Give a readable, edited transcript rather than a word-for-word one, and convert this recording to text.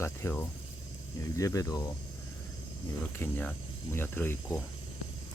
같아요. 일엽에도 이렇게 이제 무늬가 들어있고.